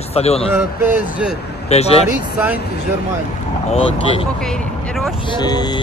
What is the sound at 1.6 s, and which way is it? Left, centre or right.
Speech, centre.